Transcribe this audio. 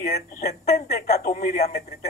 Σε 5 εκατομμύρια μετρητές.